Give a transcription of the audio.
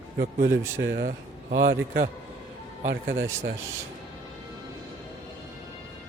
Yok böyle bir şey ya. Harika. Arkadaşlar.